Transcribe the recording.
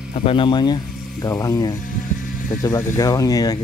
Apa namanya? Gawangnya. Kita coba ke gawangnya ya.